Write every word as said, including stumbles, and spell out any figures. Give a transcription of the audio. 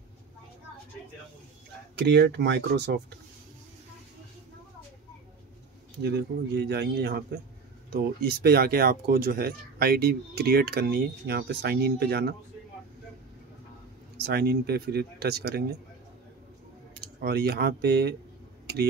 Create Microsoft, ये देखो ये जाएंगे यहाँ पे, तो इस पे जाके आपको जो है आईडी क्रिएट करनी है। यहाँ पे साइन इन पे जाना, साइन इन पे फिर टच करेंगे और यहाँ पे क्रिएट।